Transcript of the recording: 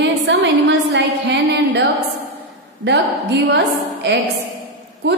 Some animals like hen and duck give us eggs.